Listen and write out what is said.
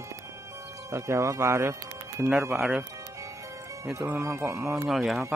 Terjawab Pak Arif, benar Pak Arif. Itu memang kok monyol ya, apa?